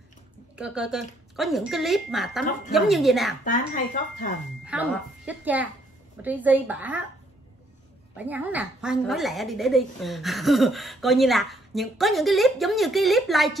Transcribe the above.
Coi coi coi, có những cái clip mà Tám giống như vậy nè. Tám hay khóc thầm. Không, chết cha. Mà Tracy bả nhắn nè, khoan nói lẹ đi để đi. Coi như là có những cái clip giống như cái clip live.